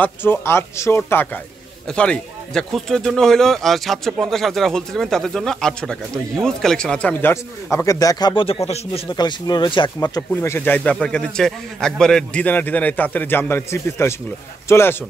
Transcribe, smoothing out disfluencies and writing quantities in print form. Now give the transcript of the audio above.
মাত্র 800 টাকায়, সরি, যা খুচরোর জন্য হলো 750, আর যারা হোলসেল নেবেন তাদের জন্য 800 টাকা। তো হিউজ কালেকশন আছে, আমি জাস্ট আপনাকে দেখাবো যে কত সুন্দর সুন্দর কালেকশনগুলো রয়েছে। একমাত্র পূর্ণিমা জাহিদ ভাই আপনাকে দিচ্ছে একবারে ডিজাইনার ডিজাইনার তাড়াতাড়ি জামদানি থ্রি পিস কালেকশনগুলো। চলে আসুন।